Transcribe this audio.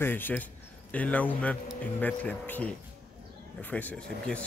Gestes et là où même ils mettent les pieds. Mes frères, c'est bien.